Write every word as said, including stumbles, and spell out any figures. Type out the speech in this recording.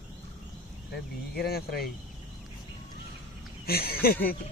ഭീകരൻ എത്രയായി.